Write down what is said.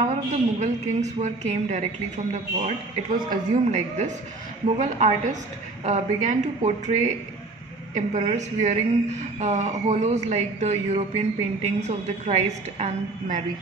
Power of the Mughal kings came directly from the god. It was assumed like this. Mughal artists began to portray emperors wearing halos like the European paintings of the Christ and Mary.